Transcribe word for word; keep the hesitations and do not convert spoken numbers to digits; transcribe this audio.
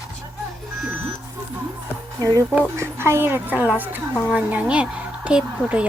그리고 파이를 잘라서 적당한 양의 테이프를.